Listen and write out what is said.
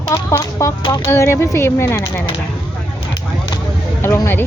ป๊อกป๊อกป๊อกป๊อกเออเนี่ยพี่ฟิล์มเนี่ยน่ะน่ะน่ะน่ะ เอาลงหน่อยดิ